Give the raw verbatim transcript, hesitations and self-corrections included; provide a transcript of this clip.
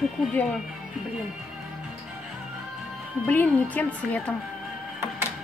Куклу делаю. Блин. Блин, не тем цветом.